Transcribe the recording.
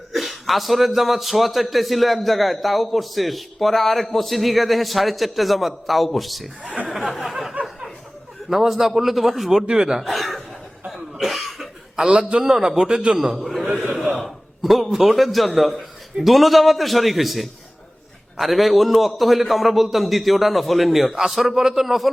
আসরের জামাত 4:15 ছিল এক জায়গায়, তাও পড়ছে। পরে আরেক মসজিদে গিয়ে দেখে 4:30 জামাত, তাও পড়ছে। নামাজ না পড়লে তো মানুষ ভোট দিবে না। আল্লাহর জন্য না ভোটের জন্য? ভোটের জন্য। দুনো জামাতে শরিক হয়েছে। আরে ভাই, অন্য অক্ত হইলে তো আমরা বলতাম দ্বিতীয়টা নফলের নিয়ত, আসরের পরে তো নফল।